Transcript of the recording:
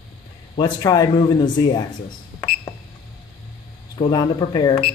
Let's try moving the Z-axis. Scroll down to prepare.